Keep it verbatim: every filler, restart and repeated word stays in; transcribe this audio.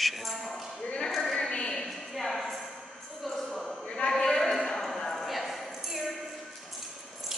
Shit. You're gonna hurt your knee. Yeah. We'll go slow. You're not getting the tunnel that way. Yes. Here.